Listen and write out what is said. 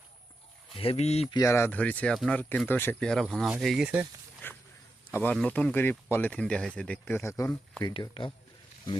Heavy পেয়ারা ধরেছে আপনার, কিন্তু সে পেয়ারা ভাঙা হয়ে গেছে, আবার নতুন করে পলিথিন দেওয়া হয়েছে। দেখতে থাকুন ভিডিওটা। আমি।